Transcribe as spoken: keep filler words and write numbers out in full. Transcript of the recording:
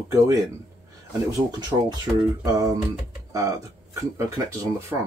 Go in, and it was all controlled through um, uh, the con uh, connectors on the front.